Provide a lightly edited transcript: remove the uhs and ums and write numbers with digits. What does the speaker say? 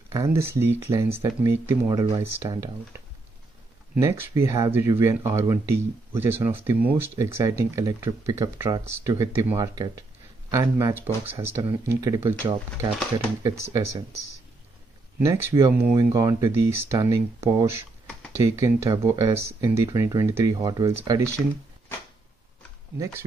And the sleek lines that make the Model Y stand out. Next, we have the Rivian R1T, which is one of the most exciting electric pickup trucks to hit the market, and Matchbox has done an incredible job capturing its essence. Next, we are moving on to the stunning Porsche Taycan Turbo S in the 2023 Hot Wheels edition. Next,